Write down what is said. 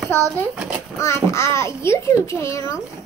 Saw this on a YouTube channel.